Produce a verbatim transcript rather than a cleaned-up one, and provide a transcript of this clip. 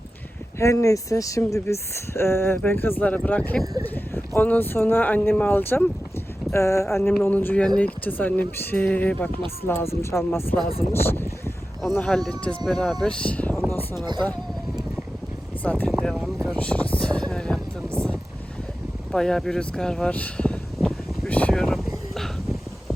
Her neyse, şimdi biz e, ben kızları bırakayım. Ondan sonra annemi alacağım. E, annemle onuncu yerine gideceğiz. Annem bir şeye bakması lazımmış, alması lazımmış. Onu halledeceğiz beraber. Ondan sonra da zaten devam görüşürüz. Neler yaptığımızı. Bayağı bir rüzgar var. Üşüyorum.